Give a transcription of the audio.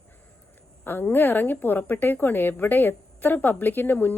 അങ്ങ് ഇറങ്ങി പുറപ്പെട്ടേക്കുവാണ്. എവിടെ എത്ര പബ്ലിക്കിന്റെ മുന്നിൽ.